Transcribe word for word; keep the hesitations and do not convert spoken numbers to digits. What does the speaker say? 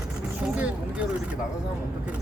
춘계 동계로 이렇게 나가서 하면 어떻겠냐.